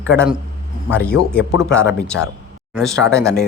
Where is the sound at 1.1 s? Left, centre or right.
Left.